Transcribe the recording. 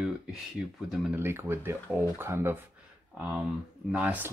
If you put them in the liquid, they're all kind of nicely.